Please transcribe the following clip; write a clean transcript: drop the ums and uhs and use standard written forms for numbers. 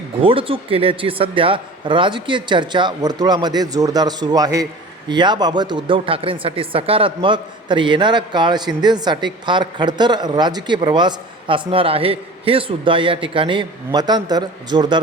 घोडचूक केल्याची सध्या राजकीय चर्चा वर्तुळामध्ये जोरदार सुरू आहे. याबाबत उद्धव ठाकरेंसाठी सकारात्मक तर येणारा काळ शिंदेंसाठी फार खडतर राजकीय प्रवास असणार आहे, हे सुद्धा या ठिकाणी मतांतर जोरदार.